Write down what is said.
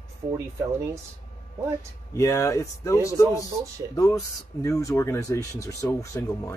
40 felonies. What? Yeah, it's those all bullshit. Those news organizations are so single-minded.